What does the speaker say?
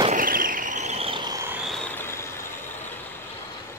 (no speech)